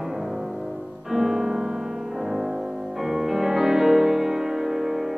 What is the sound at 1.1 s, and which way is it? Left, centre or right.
Music, centre.